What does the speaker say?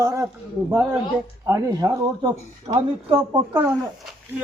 12 12 घंटे आणि ह्या रोडचं काम इतकं पक्कं झालं.